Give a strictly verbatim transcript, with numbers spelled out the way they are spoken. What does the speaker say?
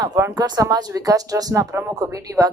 વણકર સમાજ વિકાસ ટ્રસ્ટના પ્રમુખ બીડી.